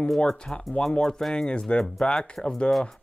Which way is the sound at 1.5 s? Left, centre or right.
Left.